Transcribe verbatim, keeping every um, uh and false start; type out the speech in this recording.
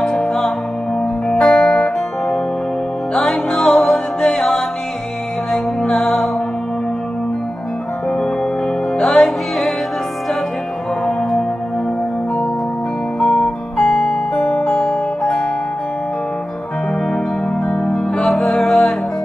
To come. And I know that they are kneeling now, and I hear the static roar. Lover, I have